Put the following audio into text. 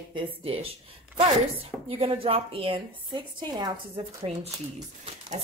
This dish. First, you're going to drop in 16 ounces of cream cheese.